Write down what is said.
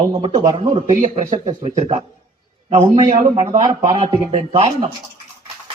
அவங்க மட்டும் வரணும். ஒரு பெரிய பிரஷர் டெஸ்ட் வச்சிருக்காங்க. நான் உண்மையாலும் மனதார பாராட்டுகின்றேன். காரணம்,